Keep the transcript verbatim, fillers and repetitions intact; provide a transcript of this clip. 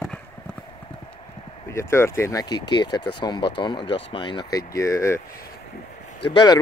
Ugye történt neki két hete szombaton a Jasmine-nak egy bele.